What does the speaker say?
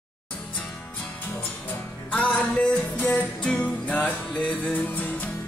I live yet do not live in me.